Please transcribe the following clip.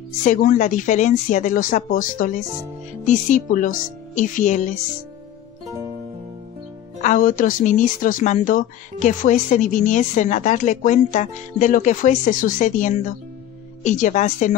según la diferencia de los apóstoles, discípulos y fieles. A otros ministros mandó que fuesen y viniesen a darle cuenta de lo que fuese sucediendo, y llevasen.